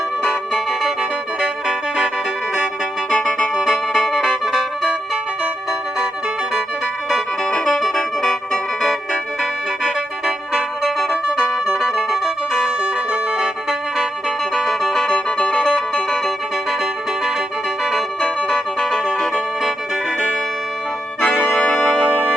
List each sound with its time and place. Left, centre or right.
0.2 s music: centre
3.1 s keyboard: centre
3.7 s music: centre
7.5 s music: centre
9.4 s music: centre
14.3 s music: centre
18.2 s music: centre
21.4 s organ: left
22.0 s music: right